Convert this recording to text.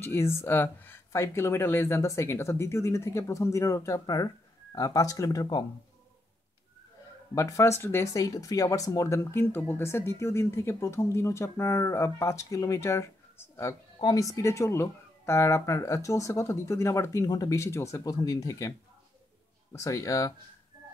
Is 5 kilometer less than the second. অর্থাৎ দ্বিতীয় দিনের থেকে প্রথম দিনের হচ্ছে আপনার 5 kilometre com. But first day sailed 3 hours more than, কিন্তু বলতেছে দ্বিতীয় দিন থেকে প্রথম দিন হচ্ছে আপনার 5 কিলোমিটার কম স্পিডে চললো, তার আপনার চলছে কত? দ্বিতীয় দিন আবার 3 ঘন্টা বেশি চলছে প্রথম দিন থেকে, সরি।